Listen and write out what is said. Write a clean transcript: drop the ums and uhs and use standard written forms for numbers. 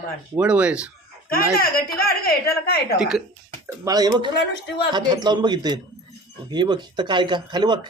वड वयस. काय नाही गं, ती गाड घे, त्याला काय टावा? बाळा, हे बघ. तुला नुसती वाफ हात हात लावून बघितले. हे बघ, इथं काय का खाली बघ.